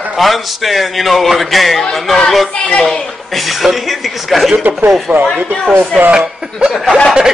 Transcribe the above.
I understand, you know, the game. I know, look, you know, get the profile, get the profile.